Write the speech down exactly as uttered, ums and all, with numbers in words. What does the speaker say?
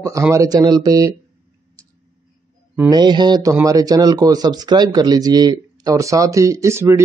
हमारे चैनल पे नए हैं तो हमारे चैनल को सब्सक्राइब कर लीजिए और साथ ही इस वीडियो।